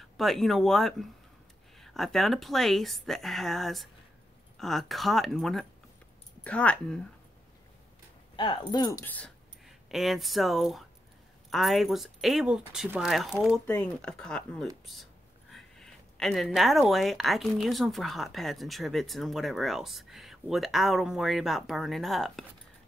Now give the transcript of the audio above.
But you know what? I found a place that has cotton loops. And so I was able to buy a whole thing of cotton loops. And then that way I can use them for hot pads and trivets and whatever else without them worried about burning up.